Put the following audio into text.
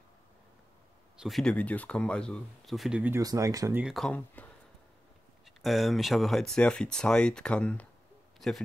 So viele Videos kommen, also so viele Videos sind eigentlich noch nie gekommen. Ich habe halt sehr viel Zeit, kann sehr viel.